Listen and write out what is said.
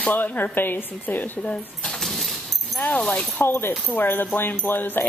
Blow it in her face and see what she does. No, like hold it to where the balloon blows